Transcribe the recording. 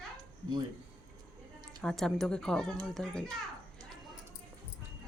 মুড়ি। আচ্ছা, আমি তোকে খাওয়াবো মুড়ি তরকারি।